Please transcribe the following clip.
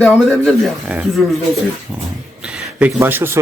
Devam edebilirdi yani. Gücümüzde olsaydı. Peki başka.